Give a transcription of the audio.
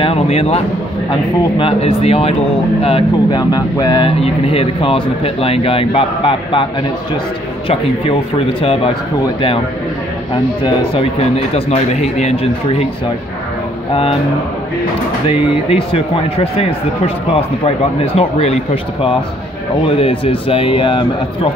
Down on the inlap, and fourth map is the idle cool down map where you can hear the cars in the pit lane going bap bap bap, and it's just chucking fuel through the turbo to cool it down, and so it doesn't overheat the engine through heat soak. These two are quite interesting. It's the push to pass and the brake button. It's not really push to pass. All it is is a throttle.